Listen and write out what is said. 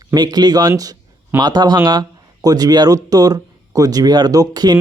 Mekhliganj, Mathabhanga, Cooch Behar Uttar, Cooch Behar Dakshin.